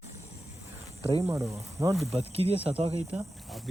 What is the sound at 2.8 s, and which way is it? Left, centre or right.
Speech, right.